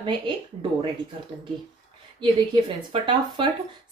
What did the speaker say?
मैं एक dough ready कर दूंगी। ये देखिए फ्रेंड्स, फटाफट।